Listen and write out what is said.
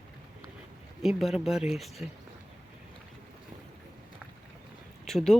І барбариси. Чудово.